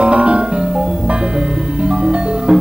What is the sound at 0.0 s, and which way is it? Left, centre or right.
Music, right.